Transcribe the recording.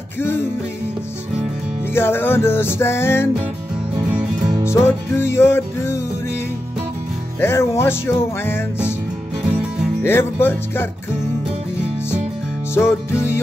Cooties, you gotta understand. So do your duty and wash your hands. Everybody's got cooties, so do your